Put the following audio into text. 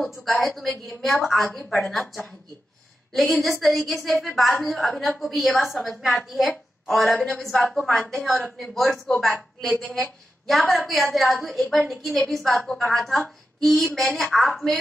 हो चुका है, तुम्हें गेम में अब आगे बढ़ना चाहिए। लेकिन जिस तरीके से फिर बाद में जब अभिनव को भी ये बात समझ में आती है और अभिनव इस बात को मानते हैं और अपने वर्ड्स को बैक लेते हैं। यहाँ पर आपको याद दिला दूं, एक बार निकी ने भी इस बात को कहा था कि मैंने आप में